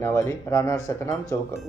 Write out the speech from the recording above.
वाले, राहणार सतनाम चौक.